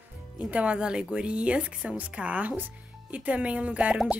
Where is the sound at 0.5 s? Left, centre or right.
Centre.